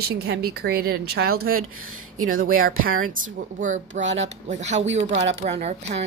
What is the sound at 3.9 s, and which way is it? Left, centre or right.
Speech, right.